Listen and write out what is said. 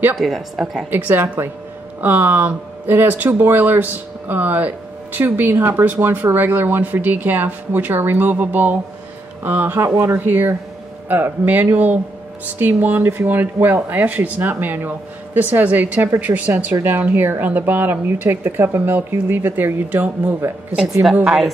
Yep. Do this. Okay. Exactly. It has two boilers, two bean hoppers, one for regular, one for decaf, which are removable. Hot water here, manual steam wand if you wanted. Well, actually it's not manual. This has a temperature sensor down here on the bottom. You take the cup of milk, you leave it there, you don't move it. Because if you move it,